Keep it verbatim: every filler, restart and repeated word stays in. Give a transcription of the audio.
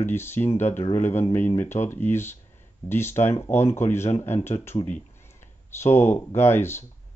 Seen that the relevant main method is this time on collision enter two D. So guys,